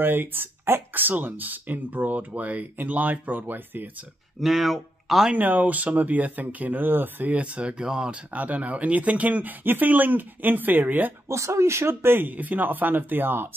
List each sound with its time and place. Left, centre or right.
0.0 s speech: right
4.4 s speech: centre
5.3 s speech: right; by 8.2 s centre
8.3 s speech: right
11.2 s speech: right